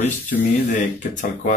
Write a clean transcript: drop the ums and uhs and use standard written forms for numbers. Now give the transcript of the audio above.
Is to me the Quetzalcoatl.